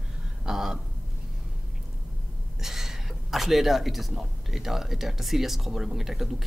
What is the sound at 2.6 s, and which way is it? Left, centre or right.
A man's voice, centre.